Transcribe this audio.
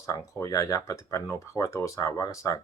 saṅgho, ñāyapaṭipanno bhagavato sāvakasaṅgho,